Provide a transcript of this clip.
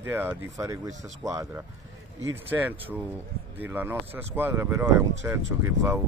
L'idea di fare questa squadra. Il senso della nostra squadra però è un senso che va